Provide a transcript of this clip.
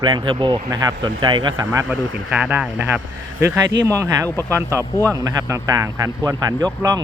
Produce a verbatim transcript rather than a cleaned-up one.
แปลงเทอร์โบนะครับ สนใจก็สามารถมาดูสินค้าได้นะครับ หรือใครที่มองหาอุปกรณ์ต่อพ่วงนะครับต่างๆ ผันพวนผันยกล่อง